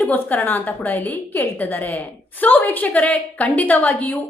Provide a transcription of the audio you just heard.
ಗೋಸ್ಕರನ ಅಂತ ಕೂಡ ಇಲ್ಲಿ ಕೇಳ್ತಿದ್ದಾರೆ. ಸೊ ವೀಕ್ಷಕರೇ, ಖಂಡಿತವಾಗಿಯೂ.